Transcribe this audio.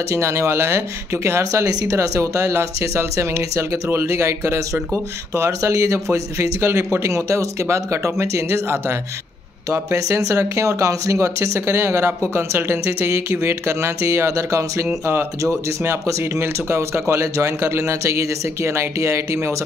Change आने वाला है, क्योंकि हर साल इसी तरह से होता है। लास्ट 6 साल से हम इंग्लिश चैनल के through already guide कर रहे हैं स्टूडेंट को, तो हर साल ये जब फिजिकल रिपोर्टिंग होता है उसके बाद कट ऑफ में चेंजेस आता है। तो आप पेशेंस रखें और काउंसलिंग को अच्छे से करें। अगर आपको कंसल्टेंसी चाहिए कि वेट करना चाहिए, अदर काउंसलिंग जो जिसमें आपको सीट मिल चुका है उसका कॉलेज ज्वाइन कर लेना चाहिए, जैसे कि NIT IIT में हो सकता।